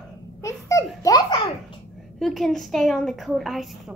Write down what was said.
It's the desert. Who can stay on the cold ice the